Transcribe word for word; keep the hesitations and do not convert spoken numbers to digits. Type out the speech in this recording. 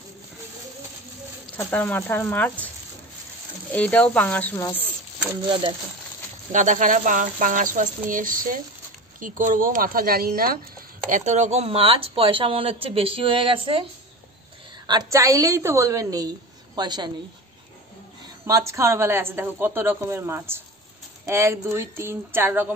ছাতার মাথার মাছ, এইটাও পাঙাশ মাছ। বন্ধুরা দেখো, গাদাখানা পাঙাশ মাছ নিয়ে এসছে। কি করব মাথা জানি না, এত রকম মাছ, পয়সা মনে হচ্ছে বেশি হয়ে গেছে। আর চাইলেই তো বলবেন নেই, পয়সা নেই। মাছ খাওয়ার বেলায় আছে দেখো কত রকমের মাছ, এক দুই তিন চার রকম।